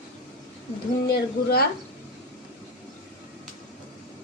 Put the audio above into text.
ধনিয়ার গুঁড়া।